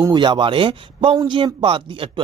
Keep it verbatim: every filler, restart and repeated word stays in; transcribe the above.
လို့ရပါတယ်။ပေါင်းခြင်းပါသည့်အတွက်။